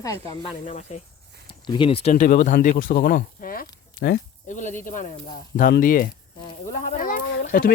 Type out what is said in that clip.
তো আমি বানাই না বাসায়। তুমি কি ইনস্ট্যান্ট এভাবে ধান দিয়ে করছো কখনো? হ্যাঁ। হ্যাঁ, এগুলো দিতে বানাই আমরা। ধান দিয়ে? হ্যাঁ, এগুলো হবে না মামা, এগুলো। তুমি।